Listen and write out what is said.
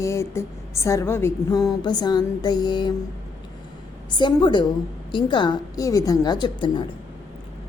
సర్వవిఘ్నోపశాంతయే. శంభుడు ఇంకా ఈ విధంగా చెప్తున్నాడు.